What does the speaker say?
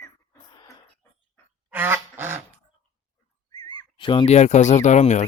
Şu an diğer kazları da aramıyor.